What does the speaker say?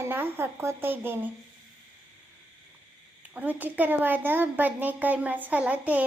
ಹಾಕ್ಕೋತಾ ಇದ್ದೇನೆ. ರುಚಿಕರವಾದ ಬದನೆಕಾಯಿ ಮಸಾಲ ತಯಾರು.